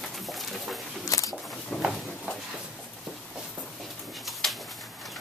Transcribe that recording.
Thank you.